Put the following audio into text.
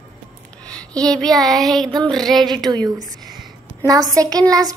ये भी आया है एकदम ready to use. Now second last.